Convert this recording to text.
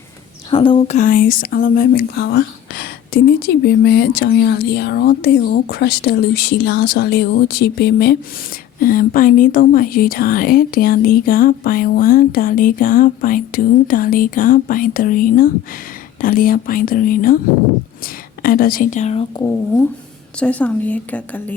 Hello guys, အားလုံးပဲမင်္ဂလာပါ။ဒီနေ့ကြည့်ပေးမယ့်အကြောင်းအရာလေးကတော့သင့်ကို crush တဲ့လူရှိလားဆိုတာလေးကိုကြည့်ပေးမယ်အဲပိုင်လေးသုံးပိုင်ရွေးထားတယ်တရားလေးကပိုင်1ဒါလေးကပိုင်2ဒါလေးကပိုင်3နော်ဒါလေးကပိုင်3နော်အဲ့တော့ချိန်ကျတော့ကိုကိုဆွဲဆောင်နေတဲ့ကက်ကလေး။